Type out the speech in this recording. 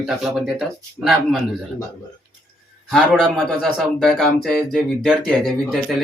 टाकला, पण त्याचा नाही मंजूर झाला. हा रोड हा महत्वाचा असा मुद्दा आहे का आमचे जे विद्यार्थी आहे त्या विद्यार्थ्याला.